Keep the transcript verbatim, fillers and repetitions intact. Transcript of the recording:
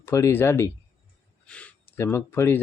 મગફળી જાડી, જે મગફળી.